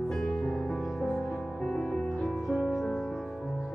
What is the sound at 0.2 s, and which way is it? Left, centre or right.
Music, centre.